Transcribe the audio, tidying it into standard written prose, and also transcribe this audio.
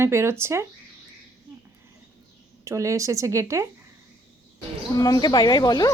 পেরোচ্ছে, চলে এসেছে গেটে। মামকে বাই বাই বলো।